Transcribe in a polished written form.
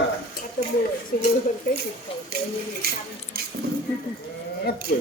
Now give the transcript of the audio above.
อัตมือสุมือคนเคยกินของเจอมีสั่น